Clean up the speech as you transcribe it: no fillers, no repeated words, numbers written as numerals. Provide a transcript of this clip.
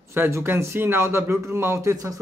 So as you can see now, the Bluetooth mouse is